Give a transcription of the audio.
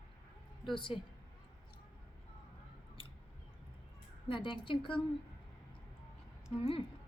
ดูสิ เนื้อแดงจึ่งขึ่ง